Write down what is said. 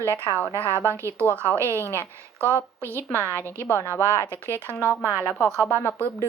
และเขานะคะ บางทีตัวเขาเองเนี่ยก็ปี๊ดมาอย่างที่บอกนะว่าอาจจะเครียดข้างนอกมา แล้วพอเข้าบ้านมาปุ๊บ